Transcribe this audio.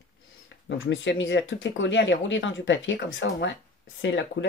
Donc je me suis amusée à toutes les coller, à les rouler dans du papier, comme ça au moins c'est la couleur.